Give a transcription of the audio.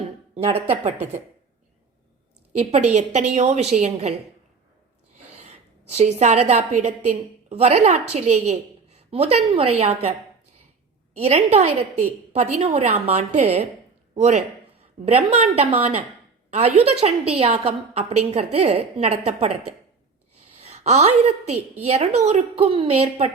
நடத்தப்பட்டது. இப்படி எத்தனையோ விஷயங்கள். ஸ்ரீ சாரதா பீடத்தின் வரலாற்றிலேயே முதன்முறையாக 2011ஆம் ஆண்டு ஒரு பிரம்மாண்டமான அயுத சண்டி யாகம் அப்படிங்கிறது நடத்தப்படுறது. 1200க்கும் மேற்பட்ட.